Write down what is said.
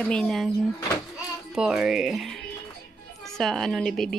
Kami ng for sa ano ni baby.